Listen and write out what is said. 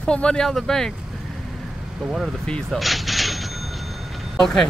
Pull money out of the bank. But what are the fees though? Okay,